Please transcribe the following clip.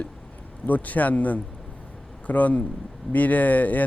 놓지 않는 그런 미래의.